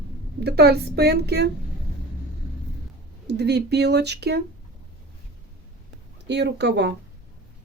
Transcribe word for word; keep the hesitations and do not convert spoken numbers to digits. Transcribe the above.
Деталь спинки, дві пілочки і рукава.